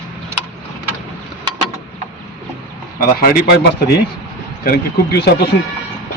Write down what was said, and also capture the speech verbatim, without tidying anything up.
आता Hardy pipe असतात ही, कारण की खूप दिवसापासून.